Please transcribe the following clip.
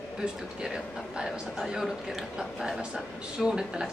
Pystyt kirjoittaa päivässä tai joudut kirjoittaa päivässä? Suunnittelet?